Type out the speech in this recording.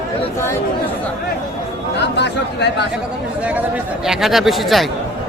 1000 বেশি চাই।